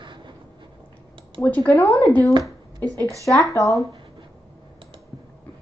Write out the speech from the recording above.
What you're going to want to do is extract all.